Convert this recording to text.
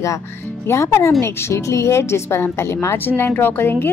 यहाँ पर हमने एक शीट ली है जिस पर हम पहले margin line draw करेंगे।